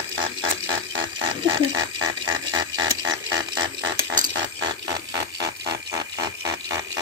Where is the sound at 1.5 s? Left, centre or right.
Centre.